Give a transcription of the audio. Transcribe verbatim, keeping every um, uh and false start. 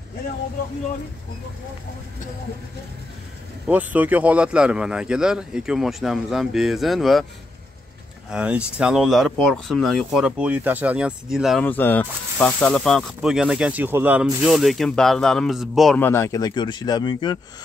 Yana ozroq yuraylik, ozroq. Bu stoyka holatlari mana akalar, eko mashinamiz ham benzin va ichki salonlari por qismlariga qora poli tashlangan, sidinlarimiz paxtali fan qilib qo'ygan ekan, chexollarimiz yo'q, lekin barlarimiz bor mana akalar, ko'rishinglar mumkin.